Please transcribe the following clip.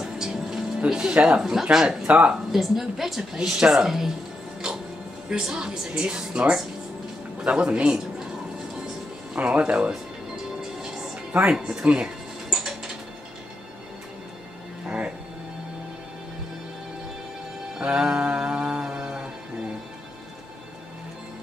Dude, shut up. I'm trying to talk. There's no better place to stay. Shut up. Did you snort? Because that wasn't me. I don't know what that was. Fine, let's come in here. Alright. Yeah.